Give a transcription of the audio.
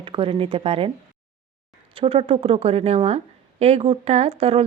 করে নিতে পারেন। ছোট টুকরো করে নেওয়া এই গুড়টা তরল।